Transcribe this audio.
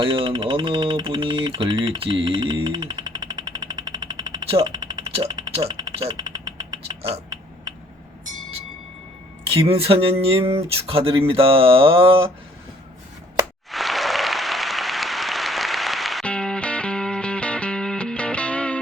과연 어느 분이 걸릴지. 자, 자, 자, 자, 자. 김선현님 축하드립니다.